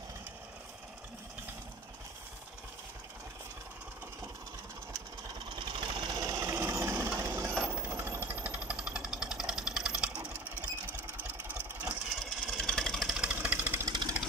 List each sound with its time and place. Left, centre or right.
5.6 s vehicle: right
6.1 s a sound: right
7.2 s coin: right
7.6 s jackhammer: right
10.9 s vehicle: right
12.2 s engine: centre
13.1 s vehicle: centre
13.8 s engine: right